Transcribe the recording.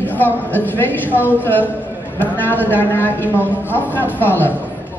Van twee schoten, waarna er daarna iemand af gaat vallen.